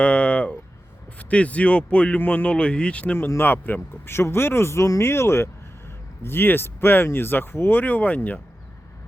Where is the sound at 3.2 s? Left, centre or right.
Left.